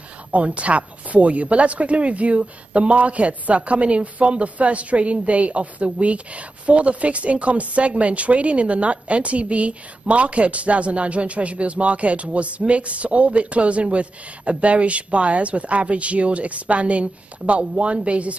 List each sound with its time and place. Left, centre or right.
0.3 s a woman's voice: right